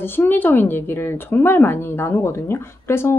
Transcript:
심리적인 얘기를 정말 많이 나누거든요. 그래서